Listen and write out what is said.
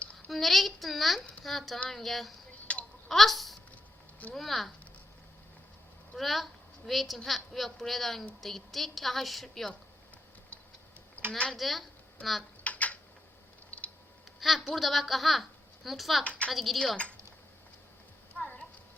Oğlum, nereye gittin lan? Ha tamam, gel. As! Vurma. Bura waiting. Ha yok, buraya da gittik. Aha şu yok. Nerede? Lan. Ha burada bak, aha. Mutfak. Hadi giriyorum.